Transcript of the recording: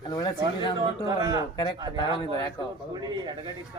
ಅಲ್ಲಿ ಒಳ್ಳೆ ಸಿಗಲಿಲ್ಲ ಅಂದ್ಬಿಟ್ಟು ಒಂದು ಕರೆಕ್ಟ್ ತಗೊಂಡಿದ್ದು ಯಾಕೋ.